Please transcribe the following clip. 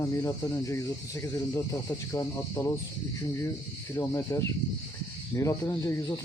Milattan önce 138 yılında tahta çıkan Attalos 3. Filometer, Milattan önce 130.